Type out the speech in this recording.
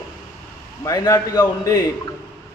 మైనార్టీగా ఉండి.